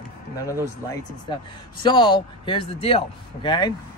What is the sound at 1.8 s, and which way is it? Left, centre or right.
Speech, centre.